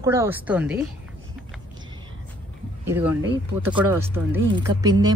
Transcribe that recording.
కూడా వస్తుంది. ఇదిగోండి పూత కూడా వస్తుంది. ఇంకా పిందె.